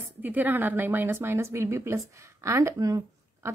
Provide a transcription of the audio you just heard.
तिथे राहणार नाही. Minus minus will be plus and.